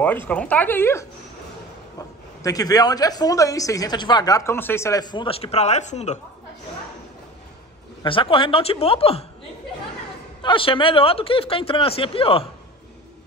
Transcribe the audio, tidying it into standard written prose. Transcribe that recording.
Pode, fica à vontade aí. Tem que ver aonde é funda aí. Vocês entram devagar, porque eu não sei se ela é funda. Acho que pra lá é funda. Mas tá correndo, dá um tibum, pô. Eu achei melhor do que ficar entrando assim, é pior.